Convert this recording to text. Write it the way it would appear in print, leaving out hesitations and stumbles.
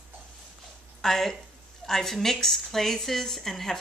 I've mixed glazes and have